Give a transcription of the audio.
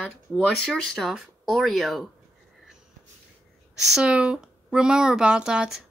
What's Your Stuff Oreo. So, remember about that.